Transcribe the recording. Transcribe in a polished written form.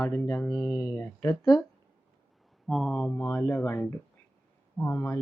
കാടിന്റെ അങ്ങേ അറ്റത്ത് ആ മല കണ്ടു. ആ മല.